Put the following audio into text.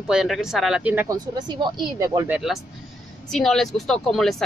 Pueden regresar a la tienda con su recibo y devolverlas si no les gustó cómo les